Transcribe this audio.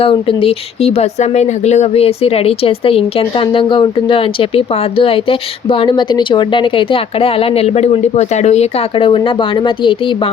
ఉంటుంది. ఈ బస్సు అమ్మాయి నగలు అవి వేసి రెడీ చేస్తే ఇంకెంత అందంగా ఉంటుందో అని చెప్పి పార్థు అయితే భానుమతిని చూడడానికి అయితే అక్కడే అలా నిలబడి ఉండిపోతాడు. ఇక అక్కడ ఉన్న భానుమతి అయితే ఈ.